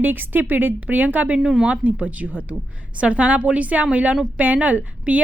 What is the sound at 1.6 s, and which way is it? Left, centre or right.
A woman's voice, right.